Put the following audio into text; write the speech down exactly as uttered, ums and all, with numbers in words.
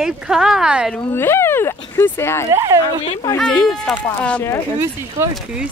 Cape Cod. Woo! Who say hi? We didn't buy David stuff last year. Kusi, Kusi.